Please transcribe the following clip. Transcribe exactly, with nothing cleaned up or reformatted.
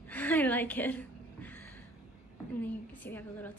I like it. And then you can see we have a little